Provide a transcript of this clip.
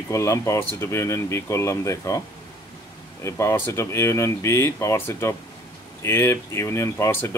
করলাম, power set of A union B করলাম। দেখো, এই power set of A union B, power set of A union power set.